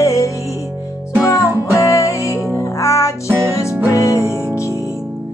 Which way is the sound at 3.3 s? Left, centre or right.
Right.